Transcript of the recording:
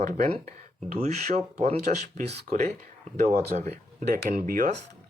পারবেন, 250 পিস করে দেওয়া যাবে। দেখেন ভিউয়ার্স।